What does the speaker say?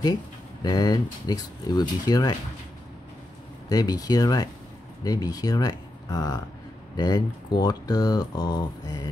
Okay, then next it will be here, right? Then be here, right? Then be here, right? Then quarter of an